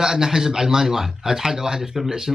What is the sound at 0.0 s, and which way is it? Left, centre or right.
Speech, centre.